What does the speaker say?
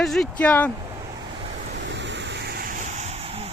Життя.